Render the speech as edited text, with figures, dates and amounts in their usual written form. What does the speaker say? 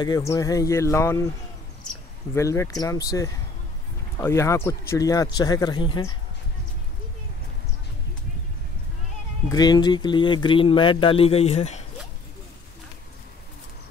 लगे हुए हैं। ये लॉन वेलवेट के नाम से, और यहाँ कुछ चिड़िया चहक रही हैं। ग्रीनरी के लिए ग्रीन मैट डाली गई है।